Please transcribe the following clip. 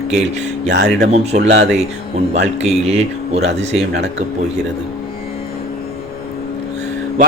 கேள், யாரிடமும் சொல்லாதே. உன் வாழ்க்கையில் ஒரு அதிசயம் நடக்கப் போகிறது.